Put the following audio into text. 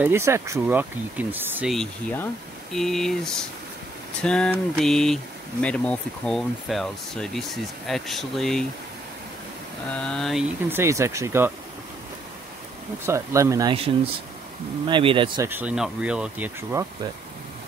So this actual rock you can see here is termed the metamorphic hornfels. So this is actually, you can see it's actually got, looks like laminations. Maybe that's actually not real of the actual rock, but